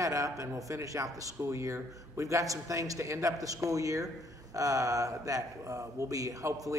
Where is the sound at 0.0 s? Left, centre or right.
Right.